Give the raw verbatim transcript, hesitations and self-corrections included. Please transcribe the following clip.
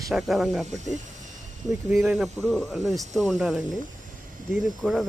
వర్షాకాలం కాబట్టి మీకు వీలైనప్పుడు అలా ఇస్తూ ఉండాలండి. దీనికి కూడా.